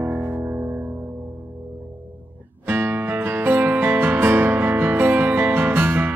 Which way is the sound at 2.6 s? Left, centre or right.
Right.